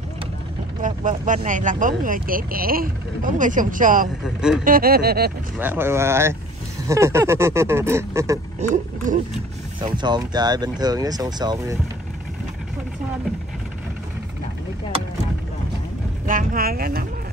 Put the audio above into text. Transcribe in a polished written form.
Bên này là bốn người trẻ trẻ, bốn người sồn sồn. Má ơi ơi. Sồn sồn trời bình thường với sồn sồn gì. Làm hơn cái nóng.